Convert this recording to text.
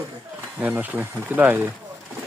Не знайшли. Викидай її.